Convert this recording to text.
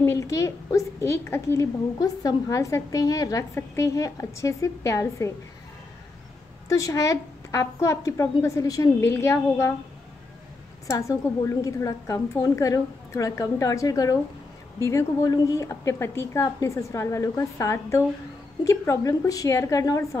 मिलके उस एक अकेली बहू को संभाल सकते हैं, रख सकते हैं अच्छे से, प्यार से। तो शायद आपको आपकी प्रॉब्लम का सोल्यूशन मिल गया होगा। सासों को बोलूँगी थोड़ा कम फ़ोन करो, थोड़ा कम टॉर्चर करो। बीवियों को बोलूँगी अपने पति का, अपने ससुराल वालों का साथ दो, उनकी प्रॉब्लम को शेयर करना और।